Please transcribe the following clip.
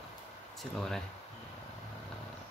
Chiếc nồi này.